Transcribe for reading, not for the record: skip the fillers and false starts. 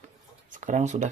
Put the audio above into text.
Sekarang sudah.